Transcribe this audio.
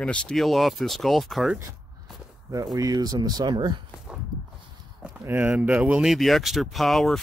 Going to steal off this golf cart that we use in the summer. And we'll need the extra power.